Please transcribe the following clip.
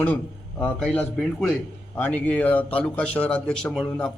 म्हणून कैलास बेंडकुळे आणि तालुका शहर अध्यक्ष म्हणून.